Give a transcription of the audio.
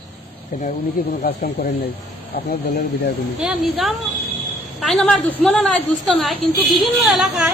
কেন, উনি কি কোনো কাজ কাম করেন নাই? আপনার দলের বিধায়ক উনি। হ্যাঁ, নিজাম তাই আমার দুশ্মনও নাই, দুস্থ নাই, কিন্তু বিভিন্ন এলাকায়।